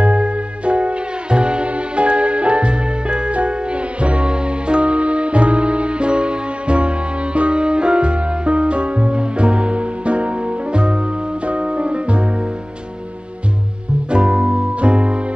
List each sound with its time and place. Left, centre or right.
0.0 s music: right
3.3 s music: right
14.1 s music: right